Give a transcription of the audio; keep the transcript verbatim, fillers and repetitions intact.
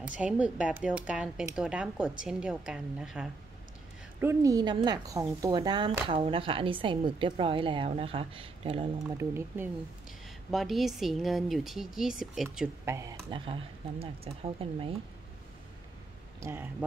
ใช้หมึกแบบเดียวกันเป็นตัวด้ามกดเช่นเดียวกันนะคะ รุ่นนี้น้ำหนักของตัวด้ามเขานะคะ อันนี้ใส่หมึกเรียบร้อยแล้วนะคะ เดี๋ยวเราลองมาดูนิดนึง body สีเงินอยู่ที่ ยี่สิบเอ็ดจุดแปด นะคะ น้ำหนักจะเท่ากันไหม อ่า